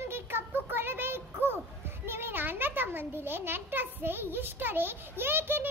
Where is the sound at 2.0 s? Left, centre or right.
Right.